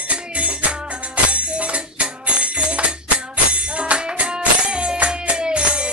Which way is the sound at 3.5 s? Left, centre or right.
Right.